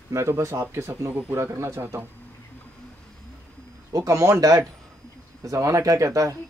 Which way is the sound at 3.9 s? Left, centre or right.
Right.